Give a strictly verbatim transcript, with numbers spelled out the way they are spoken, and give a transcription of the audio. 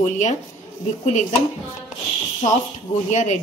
गोलियां बिल्कुल एकदम सॉफ्ट गोलियां रेडी।